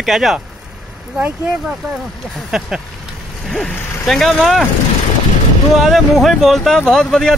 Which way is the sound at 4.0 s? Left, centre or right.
Centre.